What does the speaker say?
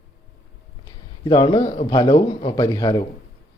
ഇതാണ് ഫലവും പരിഹാരവും.